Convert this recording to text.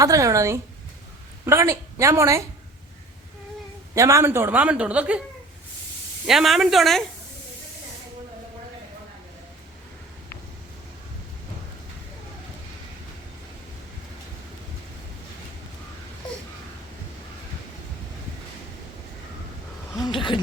പാത്രം കാണണോ നീ? ഉണ്ടക്കണ്ണി, ഞാൻ പോണേ. ഞാൻ മാമൻ തോട്, മാമൻ തോട് നോക്ക്, ഞാൻ മാമൻ തോണേ.